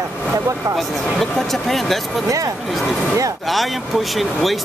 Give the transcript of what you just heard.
At what cost? Look what Japan, that's what the Japanese did. Yeah. I am pushing waste.